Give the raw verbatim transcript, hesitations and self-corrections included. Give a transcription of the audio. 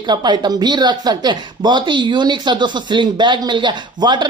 Makeup item भी रख सकते हैं। बहुत ही यूनिक सा दोस्तों स्लिंग बैग मिल गया। वाटर।